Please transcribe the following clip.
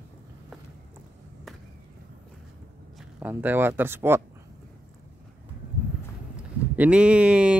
Pantai Water Sport. Ini.